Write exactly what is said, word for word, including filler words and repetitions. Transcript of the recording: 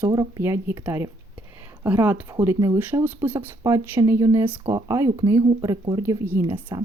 сорок п'ять гектарів. Град входить не лише у список спадщини ЮНЕСКО, а й у Книгу рекордів Гіннеса.